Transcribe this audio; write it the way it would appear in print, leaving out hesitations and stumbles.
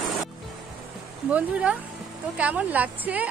বন্ধুরা, তো কেমন লাগছে?